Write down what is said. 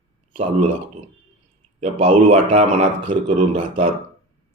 चालू लागतो. या पाऊल वाटा मनात घर करून राहतात.